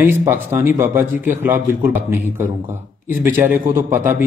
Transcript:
मैं इस पाकिस्तानी बाबा जी के खिलाफ बिल्कुल बात नहीं करूंगा। इस बेचारे को तो पता भी।